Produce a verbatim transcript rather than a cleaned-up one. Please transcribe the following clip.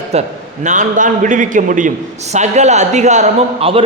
கர்த்தர், நான் தான் விடுவிக்க முடியும். சகல அதிகாரமும் அவர்.